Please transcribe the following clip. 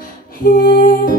Here.